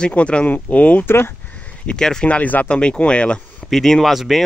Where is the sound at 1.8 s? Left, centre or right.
Centre.